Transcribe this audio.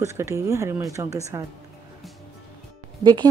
कुछ कटी हुई हरी मिर्चों के साथ। देखिए।